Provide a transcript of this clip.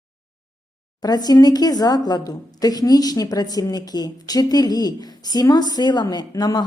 Працівники закладу, технічні працівники, вчителі всіма силами намагаються.